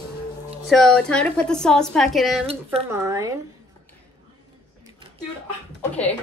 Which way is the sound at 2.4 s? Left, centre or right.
Centre.